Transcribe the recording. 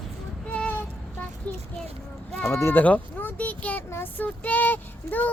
ছুটে পাখি কেন আমার দিকে দেখো। নদী কেন ছুটে।